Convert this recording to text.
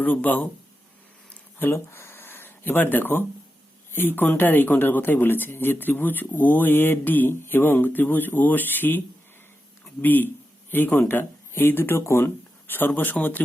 অনুরূপ বাহু হলো। এবার দেখো, এই কোণটা আর এই কোণটার কথাই বলেছে যে ত্রিভুজ OAD এবং ত্রিভুজ OCB এই কোণটা, এই দুটো কোণ সর্বসম।